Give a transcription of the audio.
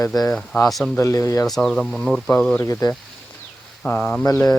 ಇದೆ. ಹಾಸನದಲ್ಲಿ 2300 ರೂಪಾಯಿವರೆಗಿದೆ. ಆಮೇಲೆ.